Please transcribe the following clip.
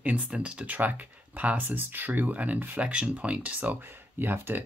instant the track passes through an inflection point. So you have to